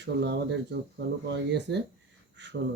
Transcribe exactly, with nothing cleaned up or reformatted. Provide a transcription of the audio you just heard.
ষোলো। আমাদের যোগফলও পাওয়া গিয়েছে ষোলো।